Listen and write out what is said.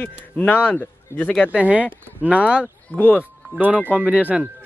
नांद जिसे कहते हैं, नांद गोश्त, दोनों कॉम्बिनेशन।